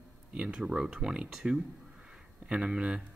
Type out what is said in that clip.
into row 22, and I'm going to